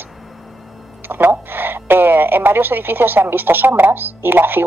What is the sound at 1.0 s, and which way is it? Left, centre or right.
Speech, right.